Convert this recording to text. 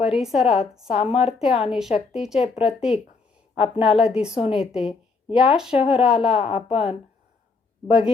परिसरात सामर्थ्य आणि शक्तीचे प्रतीक आपणाला दिसून येते. या शहराला आपण.